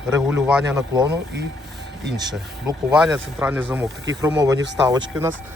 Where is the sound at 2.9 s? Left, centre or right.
Centre.